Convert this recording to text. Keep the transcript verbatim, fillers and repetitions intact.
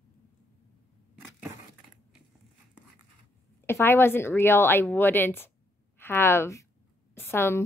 If I wasn't real, I wouldn't have some